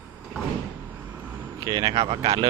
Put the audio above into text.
โอเคนะครับ อากาศเริ่ม